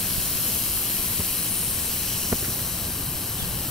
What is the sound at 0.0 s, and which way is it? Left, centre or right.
Steam, centre.